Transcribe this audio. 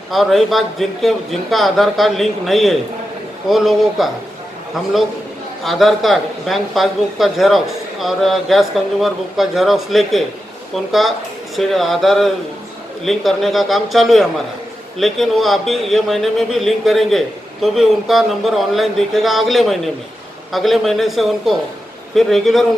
और रही बात जिनका आधार कार्ड लिंक नहीं है, वो लोगों का हम लोग आधार card, bank passbook का जेरोक्स और gas consumer book का जेरोक्स लेके उनका आधार लिंक करने का काम चालू है हमारा। लेकिन वो अभी ये महीने में भी लिंक करेंगे तो भी उनका नंबर ऑनलाइन दिखेगा अगले महीने में। अगले महीने से उनको फिर रेगुलर।